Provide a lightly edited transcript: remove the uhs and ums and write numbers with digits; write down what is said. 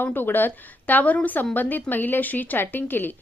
उघडत त्यावरून संबंधित महिलेशी चॅटिंग केली.